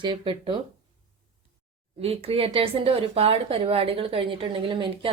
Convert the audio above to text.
പരിചയപ്പെട്ടു. വി ക്രിയേറ്റേഴ്സിന്റെ ഒരുപാട് പരിപാടികൾ കഴിഞ്ഞിട്ടുണ്ടെങ്കിലും എനിക്ക്